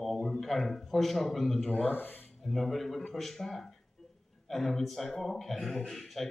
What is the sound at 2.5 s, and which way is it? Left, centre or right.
A man's voice, centre.